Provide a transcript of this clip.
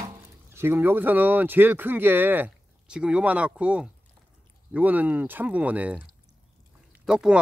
지금 여기서는 제일 큰 게 지금 요만하고, 요거는 참붕어네. 떡붕어.